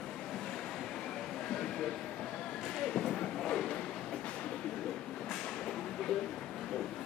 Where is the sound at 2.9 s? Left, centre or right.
Centre.